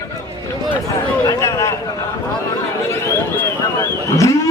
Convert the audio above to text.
V.